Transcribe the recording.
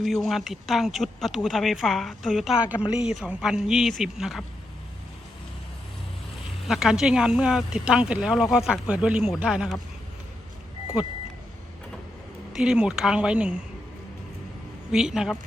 วิวงานติดตั้งชุดประตูไฟฟ้า Toyota Camry 2020 นะครับ หลักการใช้งานเมื่อติดตั้งเสร็จแล้วเราก็สั่งเปิดด้วยรีโมทได้นะครับ กด ที่รีโมทค้างไว้1วินะครับ